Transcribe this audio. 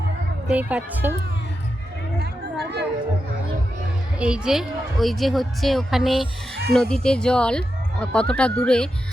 দেখতেই পাচ্ছ। এই যে ওই যে হচ্ছে ওখানে নদীতে জল কতটা দূরে।